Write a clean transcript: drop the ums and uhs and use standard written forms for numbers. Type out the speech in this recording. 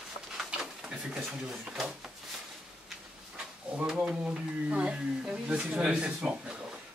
L'affectation du résultat. On va voir au moment de la section d'investissement. D'accord.